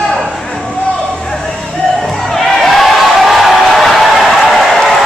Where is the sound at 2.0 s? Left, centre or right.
Centre.